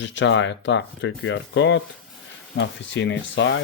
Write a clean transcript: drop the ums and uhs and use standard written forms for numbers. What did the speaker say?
Чай. Так, той QR-код на офіційний сайт.